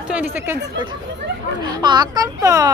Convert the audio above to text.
20 seconds. 아, 아깝다.